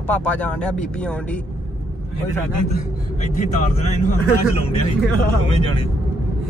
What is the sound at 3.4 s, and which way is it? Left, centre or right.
Speech, left.